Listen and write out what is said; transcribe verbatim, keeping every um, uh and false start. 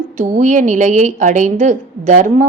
தூய நிலையை அடைந்து தர்ம.